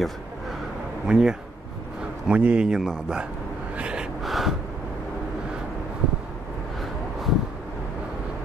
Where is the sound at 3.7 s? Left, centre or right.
Centre.